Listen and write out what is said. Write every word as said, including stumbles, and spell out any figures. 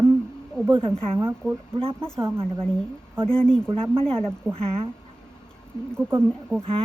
Uber ข้างๆว่ากูรับมาสองอันแล้วบัดนี้ออเดอร์นี่กูรับมาแล้วแล้วกูหา กูก็กูหา